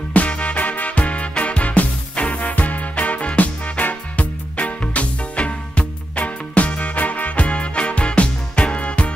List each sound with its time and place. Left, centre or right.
0.1 s music: left